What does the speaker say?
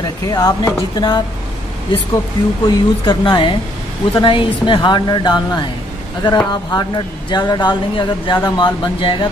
रखें। आपने जितना इसको प्यू को यूज़ करना है उतना ही इसमें हार्डनर डालना है। अगर आप हार्डनर ज़्यादा डाल देंगे, अगर ज़्यादा माल बन जाएगा।